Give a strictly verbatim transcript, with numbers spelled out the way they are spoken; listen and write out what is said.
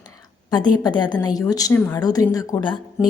ಪದೇ ಪದೇ ಅದನ್ನು ಯೋಚನೆ ಮಾಡೋದ್ರಿಂದ ಕೂಡ.